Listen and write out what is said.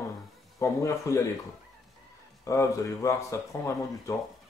Pour mourir, faut y aller, quoi. Ah, vous allez voir, ça prend vraiment du temps.